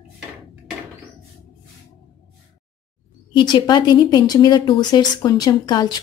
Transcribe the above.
ఈ చపాతీని పెంచు మీద 2 సైడ్స్ కొంచెం కాల్చు.